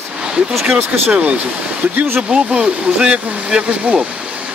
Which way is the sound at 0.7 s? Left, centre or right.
Right.